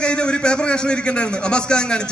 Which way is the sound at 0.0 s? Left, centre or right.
Centre.